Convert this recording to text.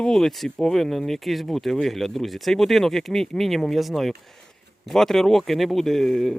Вулиці повинен якийсь бути вигляд, друзі. Цей будинок, як мінімум, я знаю, 2-3 роки не буде.